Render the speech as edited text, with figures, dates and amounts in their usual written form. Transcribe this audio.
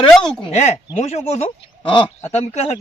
રેવું કું. હે, હું શું કહું છું? હા. આ તમે કહો છો.